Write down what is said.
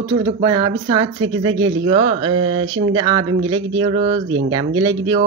Oturduk bayağı bir saat 8'e geliyor. Şimdi abimgile gidiyoruz. Yengemgile gidiyoruz.